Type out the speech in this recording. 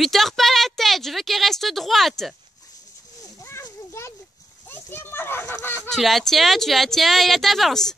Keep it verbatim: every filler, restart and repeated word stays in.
Tu tords pas la tête, je veux qu'elle reste droite. Tu la tiens, tu la tiens et là t'avances.